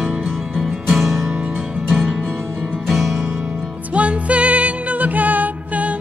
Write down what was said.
It's one thing to look at them.